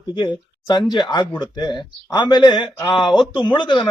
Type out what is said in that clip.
ಹೊತ್ತಿಗೆ ಸಂಜೆ ಆಗ್ಬಿಡುತ್ತೆ. ಆಮೇಲೆ ಆ ಹೊತ್ತು ಮುಳುಗದ.